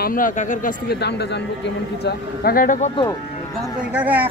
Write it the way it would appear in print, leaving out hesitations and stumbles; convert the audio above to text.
আমরা কাকার কাছ থেকে দামটা জানবো কেমন কি চা। কাকা এটা কত? দাম কাকা?